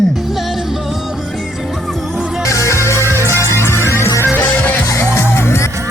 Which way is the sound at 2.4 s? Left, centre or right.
Left.